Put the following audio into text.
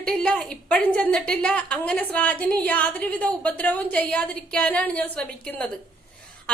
ഇപ്പോഴും ചെന്നിട്ടില്ല. അങ്ങനെ സ്രാജിന് യാതൊരുവിധ ഉപദ്രവവും ചെയ്യാതിരിക്കാനാണ് ഞാൻ ശ്രമിക്കുന്നത്.